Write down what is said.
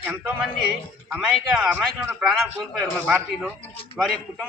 ఎంతోమంది అమాయకుల ప్రాణాలు కోల్పోయారు మన భారతీయులు. వారి యొక్క కుటుంబ.